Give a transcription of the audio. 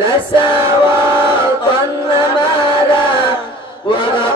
سوى النمالا.